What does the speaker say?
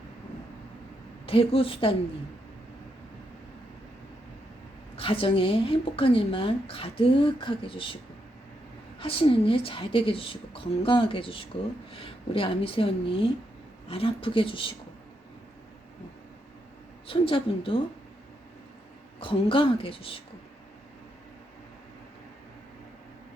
대구수다님 가정에 행복한 일만 가득하게 해주시고 하시는 일 잘 되게 해주시고 건강하게 해주시고 우리 아미새 언니 안 아프게 해주시고 손자분도 건강하게 해주시고.